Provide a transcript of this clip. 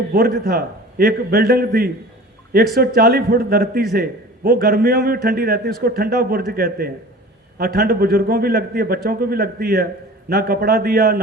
बुर्ज था, एक बिल्डिंग थी 140 फुट धरती से, वो गर्मियों में भी ठंडी रहती है, उसको ठंडा बुर्ज कहते हैं। और ठंड बुजुर्गों भी लगती है, बच्चों को भी लगती है। ना कपड़ा दिया, ना।